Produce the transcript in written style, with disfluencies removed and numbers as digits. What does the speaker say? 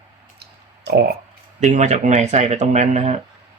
ต่อดึงมาจากตรงไหนใส่ไปตรงนั้นนะฮะ